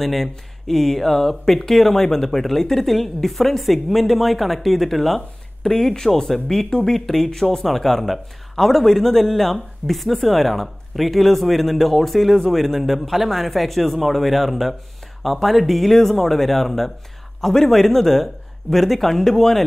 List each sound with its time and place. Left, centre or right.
0.0 s speech: centre